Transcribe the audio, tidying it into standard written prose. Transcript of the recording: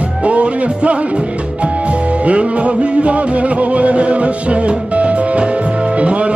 Oriental en la vida del OLC.